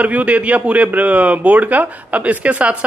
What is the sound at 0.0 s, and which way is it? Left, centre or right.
A man's voice, right.